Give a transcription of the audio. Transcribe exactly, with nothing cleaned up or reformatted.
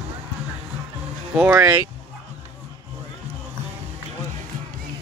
Four eight.